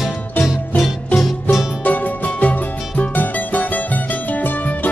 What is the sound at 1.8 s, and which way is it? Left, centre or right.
Music, left.